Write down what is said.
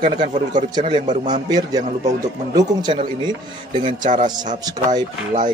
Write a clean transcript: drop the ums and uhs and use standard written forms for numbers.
Rekan-rekan Fadhul Qorib Channel yang baru mampir, jangan lupa untuk mendukung channel ini dengan cara subscribe, like,